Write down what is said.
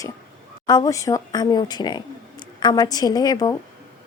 অবশ্য আমি উঠি নাই, আমার ছেলে এবং।